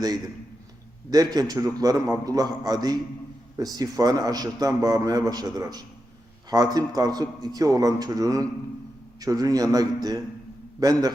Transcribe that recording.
Derken çocuklarım Abdullah, Adi ve Sifani açlıktan bağırmaya başladılar. Hatim kalkıp iki oğlan çocuğun yanına gitti. Ben de